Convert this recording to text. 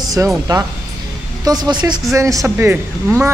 Tá? Então, se vocês quiserem saber mais